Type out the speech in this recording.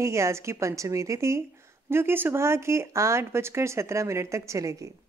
आज की पंचमी तिथि, जो कि सुबह के 8:17 तक चलेगी।